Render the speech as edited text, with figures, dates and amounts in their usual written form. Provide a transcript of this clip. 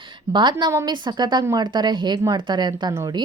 ಬಾತ್ ನಮ್ಮ ಮಮ್ಮಿ ಸಖತ್ತಾಗಿ ಮಾಡ್ತಾರೆ, ಹೇಗೆ ಮಾಡ್ತಾರೆ ಅಂತ ನೋಡಿ.